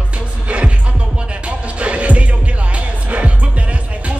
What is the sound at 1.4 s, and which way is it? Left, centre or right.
Music, right.